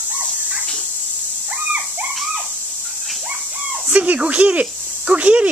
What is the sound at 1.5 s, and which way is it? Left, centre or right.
Dog, right.